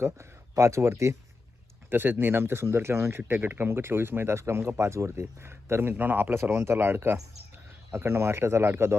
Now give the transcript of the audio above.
5वरती. तसेच निनामच्या सुंदर चरण चिठ्ठ्या गट क्रमांक 24मध्ये तास क्रमांक 5वरती. तर मित्रांनो, आपल्या सर्वांचा लाडका, अखंड महाराष्ट्राचा लाडका.